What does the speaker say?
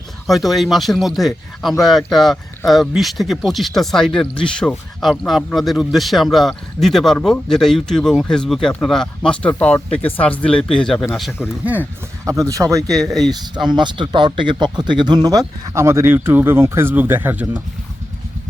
হয়তো এই মাসের মধ্যে আমরা একটা 20 থেকে 25টা সাইডের দৃশ্য আপনাদের উদ্দেশ্যে আমরা দিতে পারবো, যেটা ইউটিউব এবং ফেসবুকে আপনারা মাস্টার পাওয়ার টেকে সার্চ দিলে পেয়ে যাবেন আশা করি। হ্যাঁ, আপনাদের সবাইকে এই মাস্টার পাওয়ার টেকের পক্ষ থেকে ধন্যবাদ আমাদের ইউটিউব এবং ফেসবুক দেখার জন্য।